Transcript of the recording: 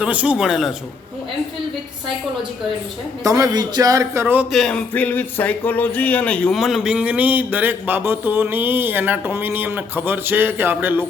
તમે શું ભણેલા છો? હું MPhil with psychology કરેલું છે મેં. તમે વિચાર કરો કે MPhil with psychology અને હ્યુમન બિંગની દરેક બાબતોની એનાટોમીની એમને ખબર છે કે આપણે લોકો.